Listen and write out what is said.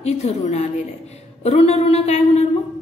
इथं ऋण आलेलं आहे. ऋण ऋण काय होणार मग?